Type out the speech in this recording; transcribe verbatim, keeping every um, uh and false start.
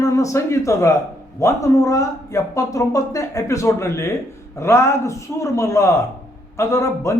ನನ್ನ ಸಂಗೀತದ ಒಂದು ನೂರ ಎಪ್ಪತ್ತೊಂಬತ್ತನೇ ಎಪಿಸೋಡ್ನಲ್ಲಿ ರಾಗ್ ಸೂರ್ ಮಲ್ಲಾರ್ ಅದರ.